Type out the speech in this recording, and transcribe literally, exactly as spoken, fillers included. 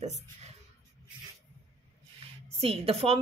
This. See, the formula.